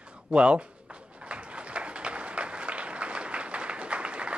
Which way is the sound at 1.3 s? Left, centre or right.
Right.